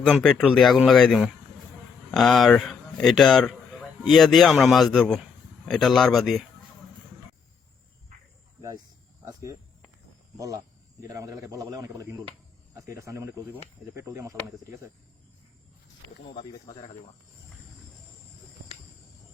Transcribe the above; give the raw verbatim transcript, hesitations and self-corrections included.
একদম পেট্রোল দিয়ে আগুন লাগাই দিব। আর এটার ইয়া দিয়ে আমরা মাছ ধরবো, এটা লার্ভা দিয়ে। গাইস, আজকে বল্লা, যেটা আমাদের এলাকায় বল্লা বলে, অনেকে বলে ভিমরুল। আজকে এটা Sunday Monday close দিব। এই যে পেট্রোল দিয়ে মশলা বানাইতেছে, ঠিক আছে? এটা কোনো ভাবেই বাঁচায় রাখা যাবে না।